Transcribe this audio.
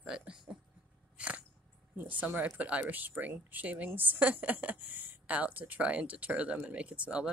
But in the summer I put Irish Spring shavings out to try and deter them and make it smell better.